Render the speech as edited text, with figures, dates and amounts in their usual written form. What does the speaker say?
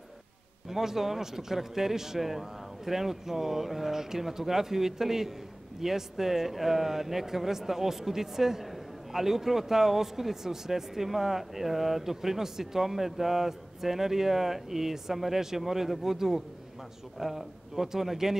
Možda ono što karakteriše trenutno kinematografiju u Italiji jeste neka vrsta oskudice, ali upravo ta oskudica u sredstvima doprinosi tome da scenarija i sama režija moraju da budu gotovo na.